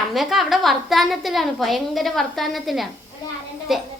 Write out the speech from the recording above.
അമ്മയൊക്കെ അവിടെ വർത്താനത്തിലാണ്, ഭയങ്കര വർത്താനത്തിലാണ്.